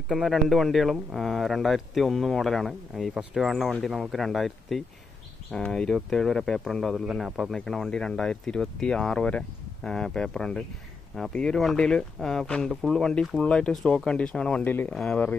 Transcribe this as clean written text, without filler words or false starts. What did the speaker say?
നിൽക്കുന്ന രണ്ട് വണ്ടികളും 2001 മോഡലാണ്. ഈ ഫസ്റ്റ് കാണുന്ന വണ്ടി നമുക്ക് 2027 വരെ പേപ്പറുണ്ട്. അതുപോലെ തന്നെ അപ്പുറത്ത് നിൽക്കുന്ന വണ്ടി 2026 വരെ പേപ്പറുണ്ട്. അപ്പോൾ ഈ ഒരു വണ്ടിയിൽ ഫ്രണ്ട് ഫുൾ വണ്ടി ഫുള്ളായിട്ട് സ്റ്റോക്ക് കണ്ടീഷനാണ്. വണ്ടിയിൽ വേറെ.